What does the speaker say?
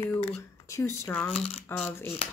Too strong of a